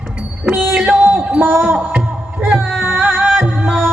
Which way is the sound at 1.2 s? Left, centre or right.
Right.